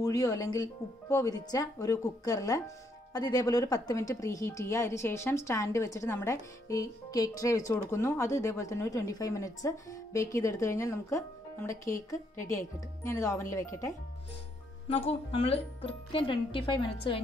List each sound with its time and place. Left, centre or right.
0.0 s speech: centre